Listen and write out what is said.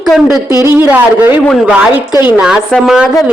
கொண்டு திரிகிறார்கள். உன் வாழ்க்கை நாசமாக.